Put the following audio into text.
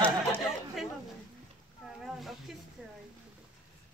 그러면 Luckiest Life.